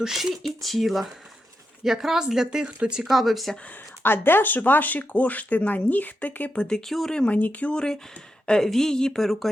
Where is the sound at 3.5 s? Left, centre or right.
Left.